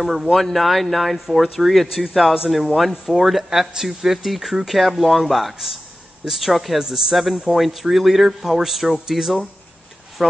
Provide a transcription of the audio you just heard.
Number 19943, a 2001 Ford F-250 Crew Cab Long Box. This truck has the 7.3 liter Power Stroke diesel. From